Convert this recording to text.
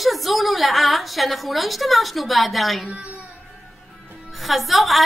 הזו לולאה שאנחנו לא השתמשנו בה עדיין. חזור.